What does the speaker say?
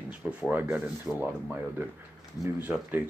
Before I got into a lot of my other news updates.